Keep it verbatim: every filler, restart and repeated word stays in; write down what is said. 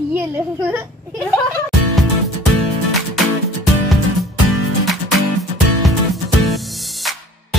Iya lho, Bu.